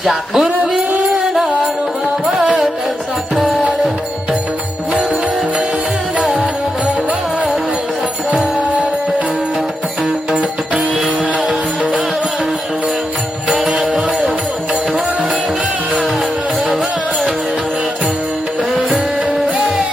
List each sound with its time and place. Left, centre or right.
0.0 s speech: centre
0.8 s music: right
2.3 s music: centre
6.1 s music: right
13.5 s music: centre